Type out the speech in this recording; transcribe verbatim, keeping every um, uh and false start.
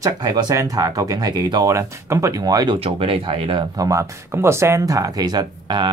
即係個 centre 究竟係幾多咧？咁不如我喺度做俾你睇啦，好嘛？咁個 centre 其實誒。